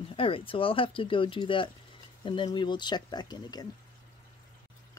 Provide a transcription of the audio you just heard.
All right, so I'll have to go do that, and then we will check back in again.